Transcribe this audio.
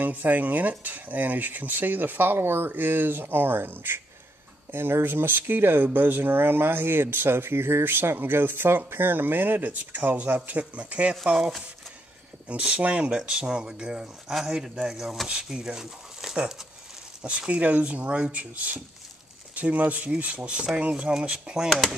Anything in it, and as you can see, the follower is orange. And there's a mosquito buzzing around my head, so if you hear something go thump here in a minute, it's because I took my cap off and slammed that son of a gun. I hate a daggone mosquito. Mosquitoes and roaches. Two most useless things on this planet.